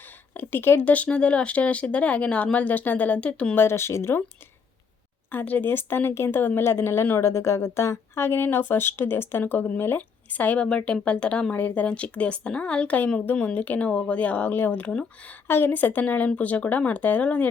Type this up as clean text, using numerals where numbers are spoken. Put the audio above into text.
Ticket ದರ್ಶನದಲ್ಲೂ ಅಷ್ಟೇ rush ಇದ್ದಾರೆ, ಹಾಗೆ ನಾರ್ಮಲ್ ದರ್ಶನದಲ್ಲಂತೂ ತುಂಬ ರಶ್ ಇದ್ದರು. ಆದರೆ ದೇವಸ್ಥಾನಕ್ಕೆ ಅಂತ ಹೋದ್ಮೇಲೆ ಅದನ್ನೆಲ್ಲ ನೋಡೋದಕ್ಕಾಗುತ್ತಾ? ಹಾಗೆಯೇ ನಾವು ಫಸ್ಟು ದೇವಸ್ಥಾನಕ್ಕೆ ಹೋಗಿದ್ಮೇಲೆ ಸಾಯಿಬಾಬಾ ಟೆಂಪಲ್ ಥರ ಮಾಡಿರ್ತಾರೆ ಒಂದು ಚಿಕ್ಕ ದೇವಸ್ಥಾನ. ಅಲ್ಲಿ ಕೈ ಮುಗಿದು ಮುಂದಕ್ಕೆ ನಾವು ಹೋಗೋದು ಯಾವಾಗಲೇ ಹೋದ್ರೂ. ಹಾಗೆಯೇ ಸತ್ಯನಾರಾಯಣ ಪೂಜೆ ಕೂಡ ಮಾಡ್ತಾಯಿದ್ರು. ಅಲ್ಲೊಂದು.